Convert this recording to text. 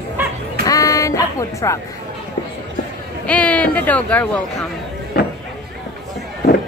And a food truck. And the dog are welcome.